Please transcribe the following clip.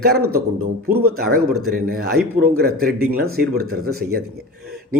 காரணத்தை கொண்டும் புருவத்தை அழகுபடுத்துறேன்னு ஐப்புரோங்கிற த்ரெட்டிங்லாம் சீர்படுத்துறதை செய்யாதீங்க.